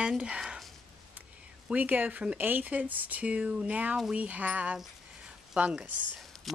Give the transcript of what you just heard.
And we go from aphids to now we have fungus.